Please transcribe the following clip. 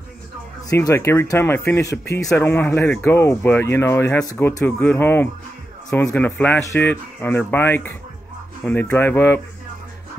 Seems like every time I finish a piece, I don't want to let it go, but you know, it has to go to a good home. Someone's gonna flash it on their bike when they drive up.